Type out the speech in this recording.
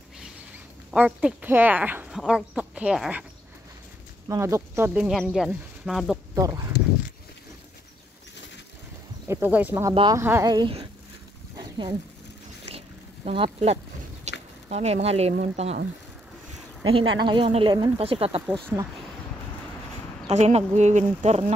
Orthocare. Orthocare. Mga doktor din yan dyan. Mga doktor. Ito guys, mga bahay. Yan. Mga plat. Oh, may mga lemon pa nga. Oh. Nahina na ngayon ng lemon kasi patapos na. Kasi nagwi-winter na.